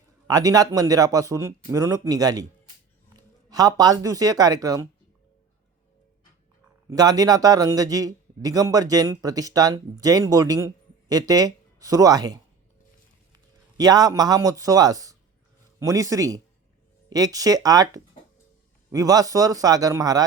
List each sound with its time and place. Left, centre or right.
0.3 s a man's voice: centre
3.5 s a man's voice: centre
6.9 s a man's voice: centre
13.7 s a man's voice: centre